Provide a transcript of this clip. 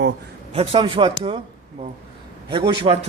130W, 뭐 150W.